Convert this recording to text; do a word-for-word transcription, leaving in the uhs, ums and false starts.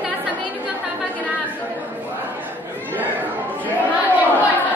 Tá sabendo que eu tava grávida.